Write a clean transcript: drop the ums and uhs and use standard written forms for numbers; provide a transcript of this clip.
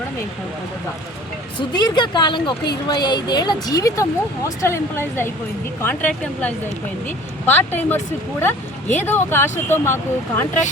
కూడా మేము కోరుకుంటున్నాం. సుదీర్ఘకాలంగా ఒక 25 ఏళ్ల జీవితము హాస్టల్ ఎంప్లాయీస్ అయిపోయింది, కాంట్రాక్ట్ ఎంప్లాయీస్ అయిపోయింది. పార్ట్ టైమర్స్ కూడా ఏదో ఒక ఆశతో మాకు కాంట్రాక్ట్.